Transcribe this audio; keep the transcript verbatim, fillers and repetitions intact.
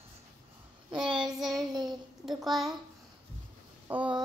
मेरा रिजल्ट नहीं चुका है और।